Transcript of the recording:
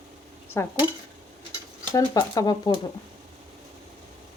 ಸಾಕು. ಸ್ವಲ್ಪ ಕಬಾಬ್ ಪೌಡ್ರು.